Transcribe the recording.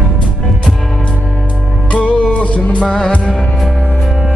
Closer to mine.